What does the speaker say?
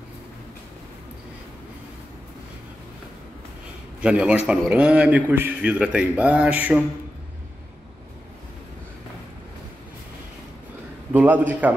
Janelões panorâmicos, vidro até embaixo. Do lado de cá